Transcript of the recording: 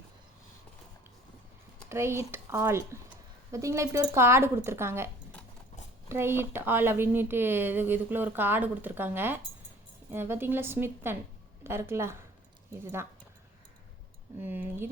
Try it all. பார்த்தீங்களா, இப்படி ஒரு கார்டு கொடுத்துருக்காங்க. Try it all அப்படின்ட்டு இதுக்குள்ளே ஒரு கார்டு கொடுத்துருக்காங்க. பார்த்தீங்களா, ஸ்மித்தன் இருக்குல்ல, இதுதான். இது.